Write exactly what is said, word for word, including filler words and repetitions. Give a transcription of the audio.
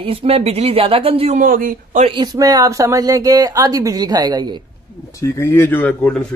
इसमें बिजली ज्यादा कंज्यूम होगी और इसमें आप समझ लें कि आधी बिजली खाएगा ये। ठीक है, ये जो है गोल्डन।